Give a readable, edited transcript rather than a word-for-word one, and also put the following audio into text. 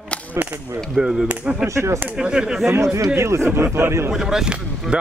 Как бы. Да. Самоутвердилась, удовлетворилась. Будем рассчитывать. Да.